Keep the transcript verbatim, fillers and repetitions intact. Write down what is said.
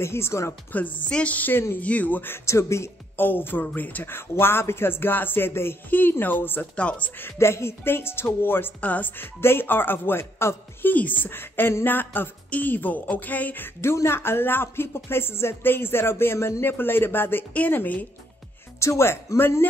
He's gonna position you to be over it. Why? Because God said that he knows the thoughts that he thinks towards us. They are of what? Of peace and not of evil. Okay? Do not allow people, places, and things that are being manipulated by the enemy to what? Manipulate.